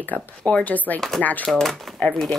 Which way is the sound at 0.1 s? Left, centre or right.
Left.